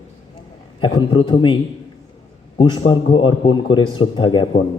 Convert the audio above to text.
এখন প্রথমেই পুষ্পার্ঘ্য অর্পণ করে শ্রদ্ধা জ্ঞাপন।